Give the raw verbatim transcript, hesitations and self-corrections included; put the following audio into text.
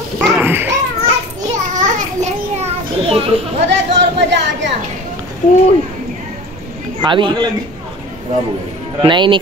अभी नहीं नहीं।